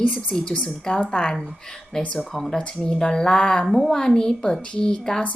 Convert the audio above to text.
24.09 ตัน ในส่วนของดัชนีดอลลาร์เมื่อวานนี้เปิดที่